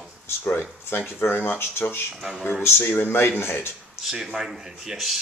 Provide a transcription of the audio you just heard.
That's great. Thank you very much, Tosh. No We will see you in Maidenhead. See you at Maidenhead, yes.